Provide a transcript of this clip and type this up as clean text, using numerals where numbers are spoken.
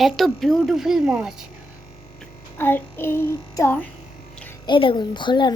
এত বিউটিফুল মাছ। আর এইটা, এই দেখুন ভোলা।